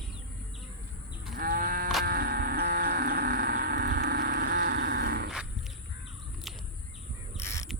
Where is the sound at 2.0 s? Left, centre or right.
Right.